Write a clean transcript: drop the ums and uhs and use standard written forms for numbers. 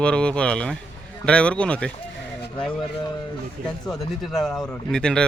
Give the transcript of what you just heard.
बरोबर पळाला ना. ड्रायव्हर कोण होते? ड्रायव्हर त्यांचं होतं नितीन ड्रायव्हर आवरवडे. नितीन ड्रायव्हर.